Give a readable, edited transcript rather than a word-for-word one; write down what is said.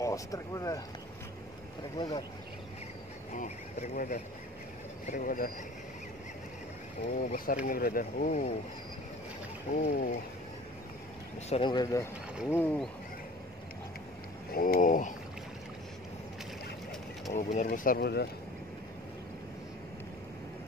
Oh, strike brother. Strike brother. Strike brother. Strike brother. Oh, besar ini brother. Oh. Oh. Besar ini brother. Oh. Oh. Oh, benar besar brother.